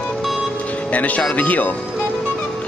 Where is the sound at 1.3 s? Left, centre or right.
Left.